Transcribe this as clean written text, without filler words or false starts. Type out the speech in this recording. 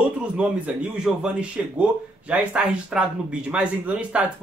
Outros nomes ali, o Giovani chegou, já está registrado no bid, mas ainda não está disponível.